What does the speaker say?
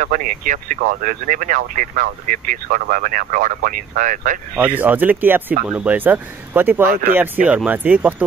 पनि केएफसीको हजुरले जुनै पनि आउटलेटमा हजुरले प्लेस गर्नुभयो भने हाम्रो अर्डर बनिन्छ है। हजुर, हजुरले केएफसी भन्नुभएछ, कतिपय केएफसीहरूमा चाहिँ कस्तो।